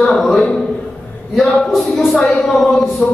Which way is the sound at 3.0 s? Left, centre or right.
Left.